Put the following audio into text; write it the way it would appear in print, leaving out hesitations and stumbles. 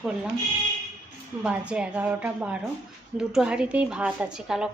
করলাম, বাজে 11টা 12। দুটো হাঁড়িতেই ভাত আছে, কালো।